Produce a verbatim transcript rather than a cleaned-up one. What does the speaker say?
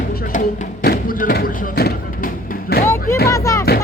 প্রশাসক, উপজেলা পরিষদ, শাহজাহানপুর। কি বাজাস?